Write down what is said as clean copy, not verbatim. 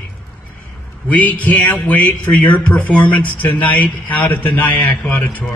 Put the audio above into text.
We can't wait for your performance tonight out at the NIACC Auditorium.